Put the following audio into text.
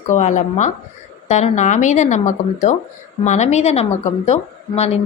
కోవాలమ్మా. తను నా మీద నమ్మకంతో, మన మీద నమ్మకంతో మన.